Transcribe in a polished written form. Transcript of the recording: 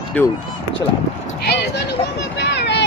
Dude, chill out. Hey, it's on the warm up.